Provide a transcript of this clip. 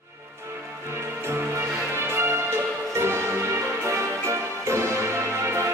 (no speech)